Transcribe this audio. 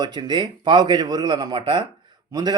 వచ్చింది. పావు కేజీ బొరుగులు అన్నమాట. ముందుగా.